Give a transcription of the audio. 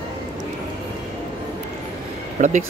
और आप देख।